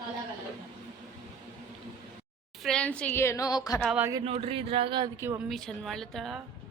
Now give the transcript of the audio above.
Friends, ಈಗ ಏನೋ ಖರಾಬ್ ಆಗಿ ನೋಡ್ರಿ ಇದ್ರಾಗ. ಅದಕ್ಕೆ ಮಮ್ಮಿ ಚಂದ ಮಾಡ್ಲತ್ತಾಳ.